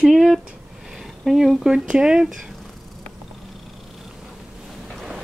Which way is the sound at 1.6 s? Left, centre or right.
Centre.